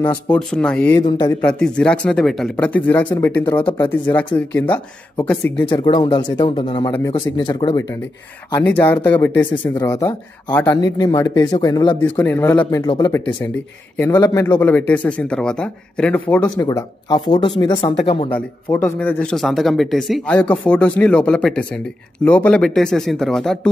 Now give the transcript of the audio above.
Sports ఉన్నా ఏది ఉంటుంది ప్రతి జిరాక్స్ని అయితే పెట్టాలి. ప్రతి జిరాక్స్ని పెట్టిన తర్వాత ప్రతి జిరాక్స్ కింద ఒక సిగ్నేచర్ కూడా ఉండాల్సి అయితే ఉంటుంది అనమాట. మీ యొక్క సిగ్నేచర్ కూడా పెట్టండి. అన్ని జాగ్రత్తగా పెట్టేసేసిన తర్వాత వాటన్నిటిని మడిపేసి ఒక ఎన్వలప్ తీసుకొని ఎన్వలప్మెంట్ లోపల పెట్టేసేయండి. ఎన్వలప్మెంట్ లోపల పెట్టేసేసిన తర్వాత రెండు ఫొటోస్ని కూడా ఆ ఫొటోస్ మీద సంతకం ఉండాలి. ఫొటోస్ మీద జస్ట్ సంతకం పెట్టేసి ఆ యొక్క ఫొటోస్ని లోపల పెట్టేసేయండి. లోపల పెట్టేసేసిన తర్వాత 2